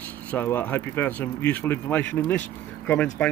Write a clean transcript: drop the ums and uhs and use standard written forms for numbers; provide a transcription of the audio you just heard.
So I hope you found some useful information in this. Comments, bang.